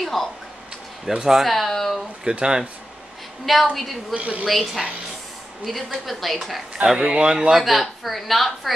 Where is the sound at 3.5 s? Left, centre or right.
Centre.